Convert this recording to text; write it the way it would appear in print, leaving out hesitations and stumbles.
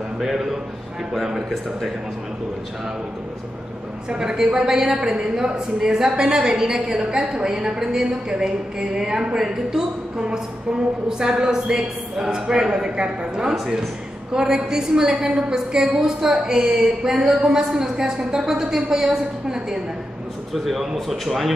Verlo y puedan ver qué estrategia más o menos jugó el chavo y todo eso para que puedan. O sea, para que igual vayan aprendiendo, si les da pena venir aquí al local, que vayan aprendiendo, que vean por el YouTube cómo usar los decks o los juegos de cartas, ¿no? Así es. Correctísimo, Alejandro, pues qué gusto. Bueno, algo más que nos quieras contar, ¿cuánto tiempo llevas aquí con la tienda? Nosotros llevamos 8 años.